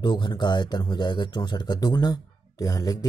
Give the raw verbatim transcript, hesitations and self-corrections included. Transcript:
दो घन का आयतन हो जाएगा चौंसठ का दुगना, तो यहाँ लिख।